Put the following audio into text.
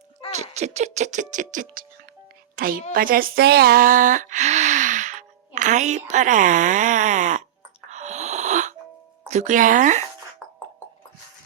쭈쭈쭈쭈쭈쭈쭈. 다 이뻐졌어요. 아, 이뻐라. 누구야?